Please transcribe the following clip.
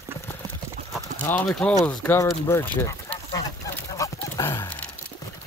All my clothes covered in bird shit.